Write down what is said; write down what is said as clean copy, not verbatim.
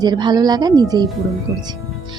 নিজের ভালো লাগা নিজেই পূরণ করছি।